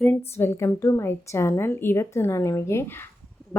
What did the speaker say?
Friends, welcome to my channel. ಇವತ್ತು ನಾನು ನಿಮಗೆ